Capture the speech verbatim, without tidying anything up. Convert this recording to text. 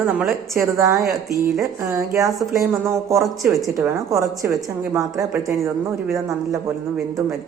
നമ്മൾ ചെറുതായ തീയിൽ ഗ്യാസ് ഫ്ലെയിം ഒന്ന് കുറച്ച് വെച്ചിട്ട് വേണം. കുറച്ച് വെച്ചെങ്കിൽ മാത്രമേ അപ്പോഴത്തേന് ഇതൊന്നും ഒരുവിധം നല്ല പോലെ ഒന്ന് വെന്തും.